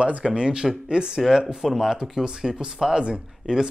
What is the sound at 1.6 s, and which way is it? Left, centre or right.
Speech, centre.